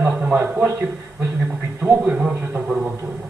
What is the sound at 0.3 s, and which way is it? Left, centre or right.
Speech, right.